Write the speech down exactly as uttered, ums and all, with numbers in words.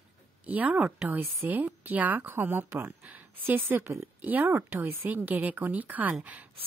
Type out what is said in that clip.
ইয়াৰ অৰ্থ হৈছে ত্যাগ, সমৰ্পণ। চেচপুল, ইয়াৰ অৰ্থ হৈছে গেৰেকনি খাল।